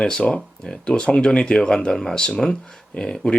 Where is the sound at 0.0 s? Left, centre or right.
Centre.